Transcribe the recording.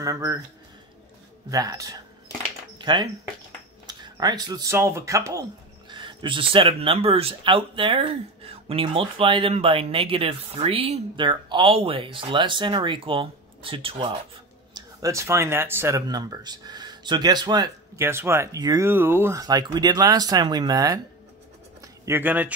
Remember that. Okay? All right, so let's solve a couple. There's a set of numbers out there. When you multiply them by negative 3, they're always less than or equal to 12. Let's find that set of numbers. So guess what? Guess what? You, like we did last time we met, you're going to